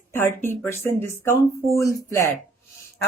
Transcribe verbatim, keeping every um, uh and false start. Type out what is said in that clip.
Thirty percent discount full flat.